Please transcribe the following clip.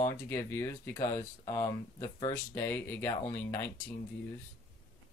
Long to get views because the first day it got only 19 views.